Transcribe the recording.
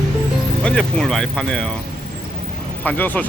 언제품을 많이 파네요. 환전소.